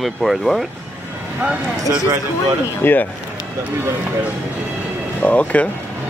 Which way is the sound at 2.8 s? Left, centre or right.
Left.